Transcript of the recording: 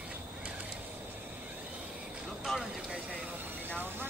Lutaw lang jud kay sa imo paminawon man.